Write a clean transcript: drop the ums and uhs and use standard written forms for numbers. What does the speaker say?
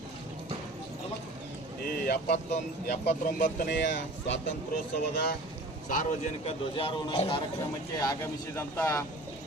ಈ 79ನೆಯ ಸ್ವಾತಂತ್ರ್ಯೋತ್ಸವದ ಸಾರ್ವಜನಿಕ ಧ್ವಜಾರೋಹಣ ಕಾರ್ಯಕ್ರಮಕ್ಕೆ ಆಗಮಿಸಿದಂಥ.